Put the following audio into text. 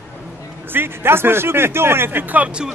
See, that's what you be doing if you come too